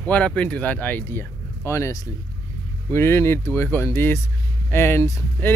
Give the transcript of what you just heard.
What happened to that idea? Honestly, we really need to work on this. And